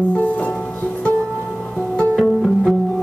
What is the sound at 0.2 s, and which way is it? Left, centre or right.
Music, centre.